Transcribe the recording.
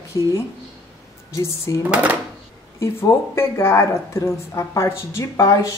Aqui de cima e vou pegar a parte de baixo.